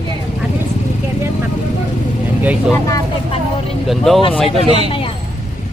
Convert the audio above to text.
Ano yung speaker yan? Tabi. Ayan guys, oh. Natin, panoorin. Ganda oh, mga idol, oh. Mamaya.